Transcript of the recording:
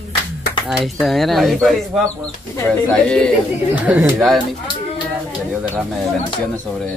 Ahí está, miren. Ahí pues ahí, felicidades, Nico. Que Dios derrame bendiciones sobre